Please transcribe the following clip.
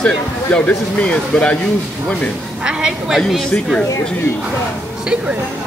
Yo, this is men's, but I use women's. I hate the way I use Secret. What you use? Secret.